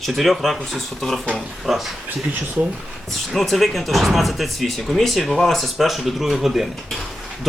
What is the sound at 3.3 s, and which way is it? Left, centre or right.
Speech, centre.